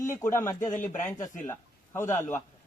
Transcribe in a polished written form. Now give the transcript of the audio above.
ಇಲ್ಲಿ ಕೂಡ ಮಧ್ಯದಲ್ಲಿ ಬ್ರಾಂಚಸ್ ಇಲ್ಲ, ಹೌದಾ ಅಲ್ವಾ?